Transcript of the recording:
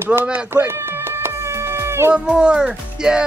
Blow them out quick. One more. Yeah.